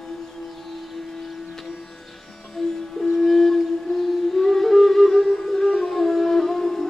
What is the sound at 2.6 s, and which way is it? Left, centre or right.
Music, centre.